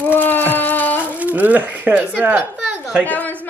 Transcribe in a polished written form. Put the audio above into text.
Whoa. Look at that. It's a pink burger. Take it. That one's